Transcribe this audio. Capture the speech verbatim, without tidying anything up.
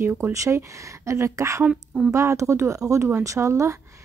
وكل شيء نركحهم، ومن بعد غدوة غدوة ان شاء الله.